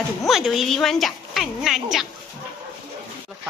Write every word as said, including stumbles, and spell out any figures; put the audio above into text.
Tu mo dovevi mangiare, mannaggia.